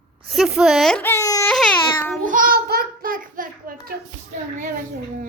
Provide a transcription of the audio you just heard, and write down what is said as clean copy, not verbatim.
0. Oha, bak bak bak bak, çok güçlü olmaya başladım.